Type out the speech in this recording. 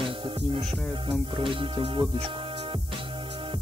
Это не мешает нам проводить обводочку.